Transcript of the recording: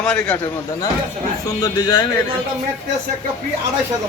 গামারি কাঠের মধ্যে না, খুব সুন্দর ডিজাইন। এই মালটা ম্যাট্রেস একটা ফ্রি 2500।